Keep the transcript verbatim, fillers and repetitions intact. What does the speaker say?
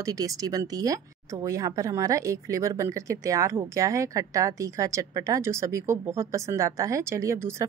ही tasty बनती है। तो यहाँ पर हमारा एक फ्लेवर बनकर के तैयार हो गया है, खट्टा तीखा चटपटा, जो सभी को बहुत पसंद आता है। चलिए अब दूसरा।